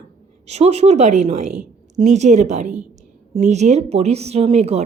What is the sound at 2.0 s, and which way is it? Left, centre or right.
Speech, right.